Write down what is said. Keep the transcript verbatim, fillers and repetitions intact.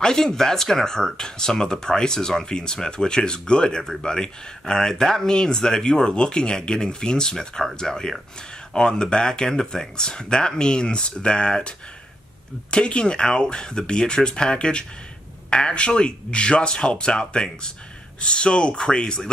I think that's going to hurt some of the prices on Fiendsmith, which is good, everybody. All right, that means that if you are looking at getting Fiendsmith cards out here on the back end of things, that means that taking out the Beatrice package actually just helps out things so crazily.